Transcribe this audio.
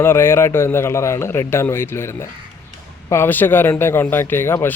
റെയറായിട്ട് വരുന്ന കളറാണ് red and വൈറ്റിൽ വരുന്നത്. അപ്പോൾ ആവശ്യക്കാരുണ്ടെങ്കിൽ കോൺടാക്ട് ചെയ്യുക.